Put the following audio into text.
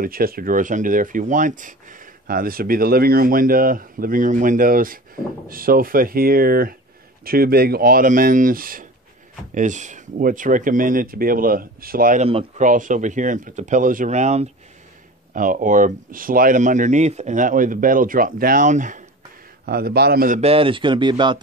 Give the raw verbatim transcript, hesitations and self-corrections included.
A chest of drawers under there if you want. Uh, this would be the living room window, living room windows, sofa here, two big ottomans is what's recommended to be able to slide them across over here and put the pillows around, uh, or slide them underneath, and that way the bed will drop down. Uh, the bottom of the bed is gonna be about